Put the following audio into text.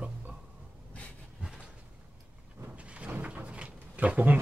脚本。